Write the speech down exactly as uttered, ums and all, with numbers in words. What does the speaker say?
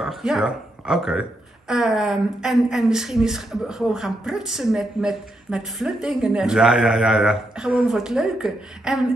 Ja. Ja, oké. Um, en, en misschien eens gewoon gaan prutsen met, met, met flutdingen. En Ja, ja, ja, ja. Gewoon voor het leuke. En